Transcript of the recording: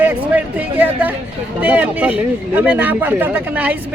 Expire થઈ ગયા હતા. તે એમની અમે ના પાડતા હતા કે નાઈસ.